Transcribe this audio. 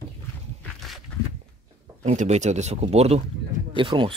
Uite, băieții au desfăcut bordul. E frumos.